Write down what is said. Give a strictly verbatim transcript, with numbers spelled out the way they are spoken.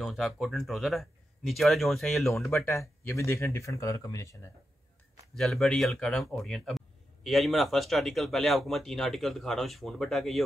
जो सा cotton trouser है, नीचे वाले जो है ये लोन दुपट्टा है, ये भी देख रहे हैं different colour combination है, जलबरी, अलकरम, ओरियन। अब ये आज मेरा फर्स्ट आर्टिकल, पहले आपको मैं तीन आर्टिकल दिखा रहा हूँ शिफॉन दुपट्टा के। ये।